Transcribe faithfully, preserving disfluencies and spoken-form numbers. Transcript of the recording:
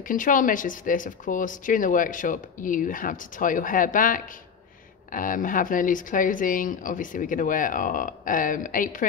Control measures for this, of course, during the workshop you have to tie your hair back, um, have no loose clothing. Obviously we're gonna wear our um, apron.